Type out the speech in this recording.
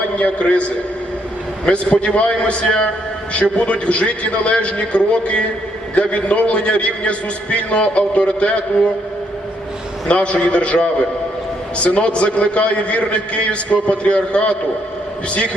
Кризи. Ми сподіваємося, що будуть вжиті належні кроки для відновлення рівня суспільного авторитету нашої держави. Синод закликає вірних Київського патріархату, всіх.